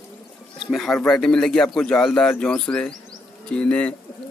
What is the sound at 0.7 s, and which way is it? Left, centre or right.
Speech, centre.